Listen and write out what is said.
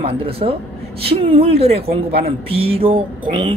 만들어서 식물들에 공급하는 비료,